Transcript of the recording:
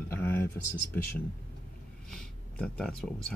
I have a suspicion that that's what was happening.